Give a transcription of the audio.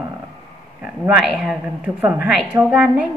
Loại thực phẩm hại cho gan đấy.